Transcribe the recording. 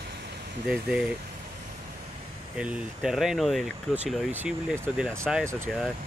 Desde el terreno del Club Siloé Visible, esto es de la SAE, Sociedad